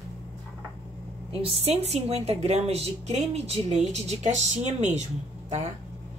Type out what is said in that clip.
Tenho 150 gramas de creme de leite de caixinha mesmo, tá?